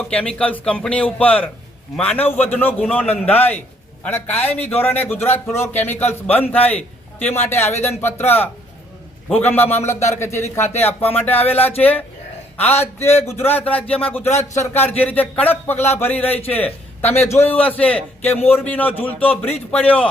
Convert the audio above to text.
Chemicals company ઉપર માનવ વધનો ગુનો નોંધાય અને કાયમી ધોરણે ગુજરાત ફ્લોરો કેમિકલ્સ બંધ થાય તે માટે આવેદનપત્ર ઘોઘંબા મામલતદાર કચેરી ખાતે આપવા માટે આવેલા છે. આ જે ગુજરાત રાજ્યમાં ગુજરાત સરકાર જે રીતે કડક પગલાં ભરી રહી છે, તમે જોયું હશે કે મોરબીનો ઝૂલતો બ્રિજ પડ્યો.